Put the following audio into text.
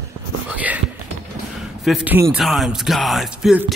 Okay. 15 times, guys. 15.